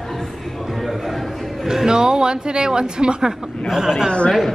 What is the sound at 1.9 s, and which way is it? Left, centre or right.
A woman's voice, right.